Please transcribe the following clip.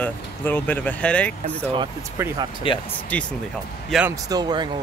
A little bit of a headache. And it's hot. It's pretty hot today. Yeah, it's decently hot. Yet I'm still wearing a